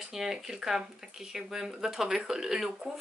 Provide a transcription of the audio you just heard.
Właśnie kilka takich jakby gotowych looków.